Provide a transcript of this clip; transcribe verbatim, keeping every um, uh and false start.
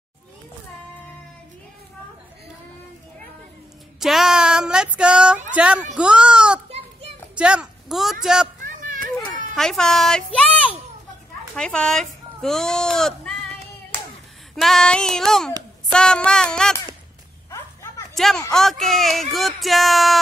Jump, let's go. Jump, good. Jump, good job. High five. Yay! High five. Good. Nailum, semangat. Jump, oke, good job.